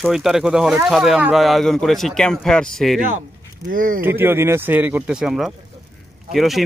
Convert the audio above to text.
শহীদ তারেক হুদা হলের ছাদে আমরা আয়োজন করেছি ক্যাম্প ফায়ার সেহরি। তৃতীয় দিনে সেহরি করতেছি আমরা। কেরোসিন।